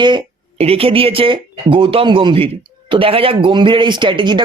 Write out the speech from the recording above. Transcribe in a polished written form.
রেখে দিয়েছে গৌতম গম্ভীর। তো দেখা যাক গম্ভীরের এই স্ট্র্যাটেজিটা।